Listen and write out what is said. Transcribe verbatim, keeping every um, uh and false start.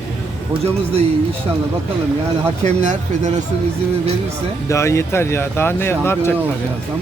Hocamız da iyi inşallah, bakalım. Yani hakemler federasyon izin verirse Daha yeter ya. Daha ne, ne şampiyon yapacaklar ya? olacağız. Ama